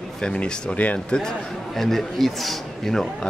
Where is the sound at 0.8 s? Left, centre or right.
Left.